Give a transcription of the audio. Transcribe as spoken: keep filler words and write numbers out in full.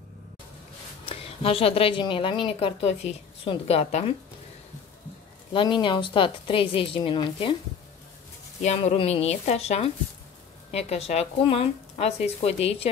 Așa, dragii mei, la mine cartofii sunt gata. La mine au stat treizeci de minute. I-am rumenit, așa. E că așa. Acum, asta îi scot de aici.